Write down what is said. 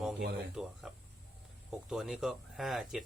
มองเห็นหกตัวครับ หกตัวนี้ก็5 7